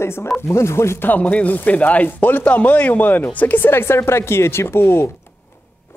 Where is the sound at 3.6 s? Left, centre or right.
Left.